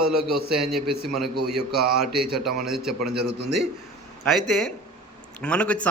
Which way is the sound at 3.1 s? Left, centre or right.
Right.